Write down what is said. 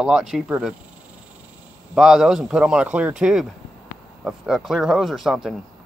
A lot cheaper to buy those and put them on a clear tube, a clear hose or something.